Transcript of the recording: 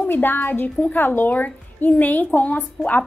Umidade, com calor e nem com a